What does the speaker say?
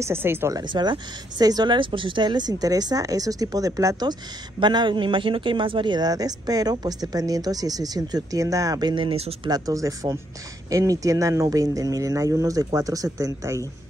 6 dólares, ¿verdad? 6 dólares por si a ustedes les interesa esos tipos de platos. Me imagino que hay más variedades, pero pues dependiendo si en su tienda venden esos platos de foam. En mi tienda no venden, miren, hay unos de 4.70.